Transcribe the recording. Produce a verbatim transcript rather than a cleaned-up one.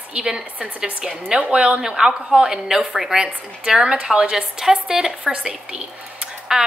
Even sensitive skin. No oil, no alcohol, and no fragrance. Dermatologist tested for safety. Um,